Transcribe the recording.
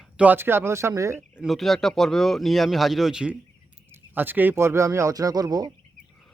তো আজকে আপনাদের সামনে নতুন একটা পর্ব নিয়ে আমি হাজির হয়েছি। আজকে এই পর্বে আমি আলোচনা করব।